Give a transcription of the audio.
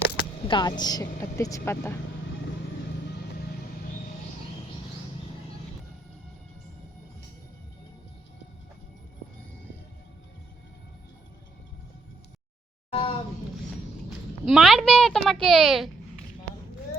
গাছ, একটা তেজপাতা। মারবে তোমাকে।